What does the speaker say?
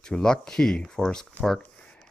To Luk Kee Forest Park.